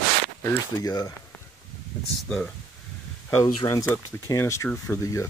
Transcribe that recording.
There's the, it's the hose runs up to the canister for the